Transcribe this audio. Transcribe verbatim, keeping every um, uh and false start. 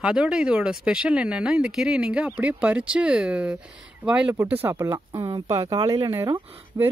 அதோட இதோட ஸ்பெஷல் என்னென்னா, இந்த கீரையை நீங்கள் அப்படியே பறித்து வாயில் போட்டு சாப்பிட்லாம். ப காலையில் நேரம் வெறும்.